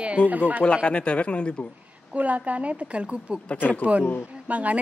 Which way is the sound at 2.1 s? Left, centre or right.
Right.